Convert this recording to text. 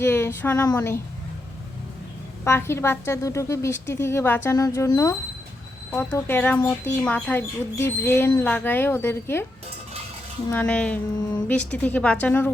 যে সোনামণি পাখির বাচ্চা দুটোকে বৃষ্টি থেকে বাঁচানোর জন্য কত কেরামতি, মাথায় বুদ্ধি, ব্রেন লাগায় ওদেরকে মানে বৃষ্টি থেকে বাঁচানোর।